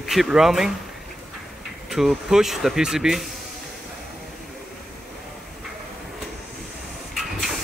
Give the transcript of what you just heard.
Keep running to push the PCB.